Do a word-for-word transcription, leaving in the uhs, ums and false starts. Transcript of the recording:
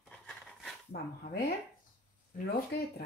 Vamos a ver lo que trae.